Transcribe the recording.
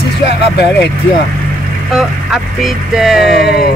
Vabbè, Aletti, Oh, happy day.